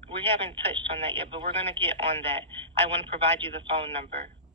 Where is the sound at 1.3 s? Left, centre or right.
Right.